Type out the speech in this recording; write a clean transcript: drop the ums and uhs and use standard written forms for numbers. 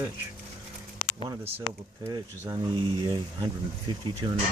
One of the silver perch is only 150, 200